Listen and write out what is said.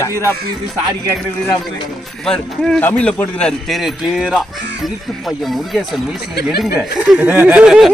வீராப்பு இது சாரி கேக்குற வீராப்பு பாரு, தமிழ்ல போட்டுக்கிறாரு தெரியும் கிளியரா. திருட்டு பையன் முருகேசன் மீசி எடுங்க.